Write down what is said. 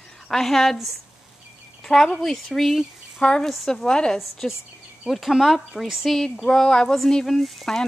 I had probably 3 harvests of lettuce just would come up, reseed, grow. I wasn't even